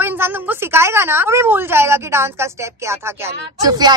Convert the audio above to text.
इंसान तुमको सिखाएगा ना वो भी भूल जाएगा कि डांस का स्टेप क्या था क्या नहीं। सुफिया।